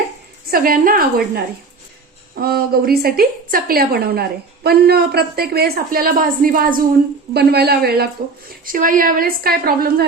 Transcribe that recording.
सगळ्यांना आवडणारी. गौरीसाठी चकल्या बनवणार आहे, पण प्रत्येक वेळेस आपल्याला भाजणी भाजून बनवायला वेळ लागतो. शिवाय यावेळेस काय प्रॉब्लेम झाला.